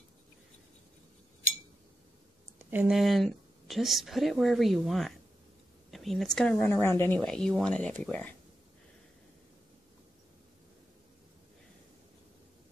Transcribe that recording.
And then just put it wherever you want. I mean, it's going to run around anyway. You want it everywhere.